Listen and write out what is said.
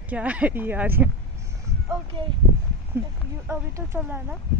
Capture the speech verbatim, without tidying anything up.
क्या है यार? ओके, अभी तो चल रहा है ना।